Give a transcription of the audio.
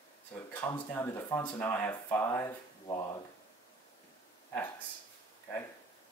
So it comes down to the front, so now I have 5 log x, okay?